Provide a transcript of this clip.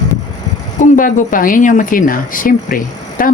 Kung bago pa ang inyong makina, siyempre, tama.